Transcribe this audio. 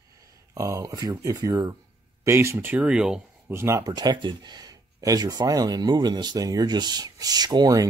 If your base material was not protected, as you're filing and moving this thing, you're just scoring.